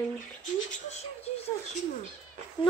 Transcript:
Już to się gdzieś zacina.